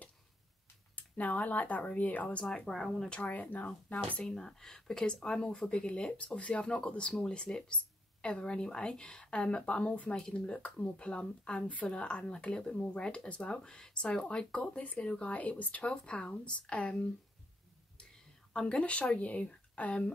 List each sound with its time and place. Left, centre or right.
0.9 s speech: left; by 3.1 s centre
3.1 s speech: left
4.2 s a woman's voice: centre
18.5 s speech: centre